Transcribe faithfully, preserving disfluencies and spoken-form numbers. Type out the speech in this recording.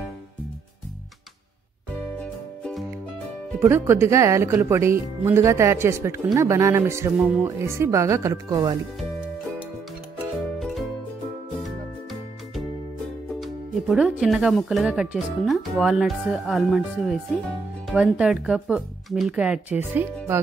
ఇప్పుడు కొద్దిగా యాలకుల పొడి, ముందుగా తయారు చేసి పెట్టుకున్న బనానా మిశ్రమము వేసి బాగా కలుపుకోవాలి. ఇప్పుడు చిన్నగా ముక్కలుగా కట్ చేసుకున్న వాల్నట్స్, ఆల్మండ్స్ వేసి one third cup milk add చేసి బాగా.